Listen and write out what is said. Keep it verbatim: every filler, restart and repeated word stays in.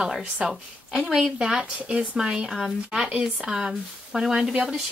So anyway, that is my, um, that is, um, what I wanted to be able to share.